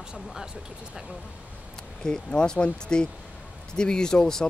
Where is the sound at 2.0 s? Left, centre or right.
Centre.